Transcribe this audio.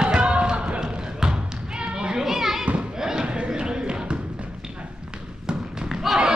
好球！